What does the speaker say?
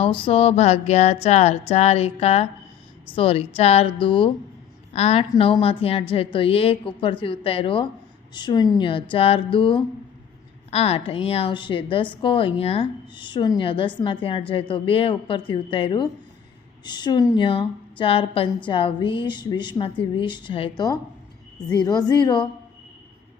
900 ભાગ્યા 4, 4 એકા, સોરી, 4 દુ 8, 9માંથી 8 જાય તો 1, ઉપરથી ઉતાર્યો 0, 4 દુ 8, અહીંયા આવશે દસકો, અહીંયા 0, 10માંથી 8 જાય તો 2, ઉપરથી ઉતાર્યું 0, 4 પંચા 20, 20માંથી 20 જાય તો 0 0.